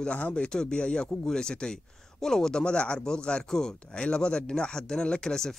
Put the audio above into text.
Guud ahaanba Itoobiya ayaa ku guulaysatay, walow wadamada Carbood qaarkood ay labada dhinac haddana la kala.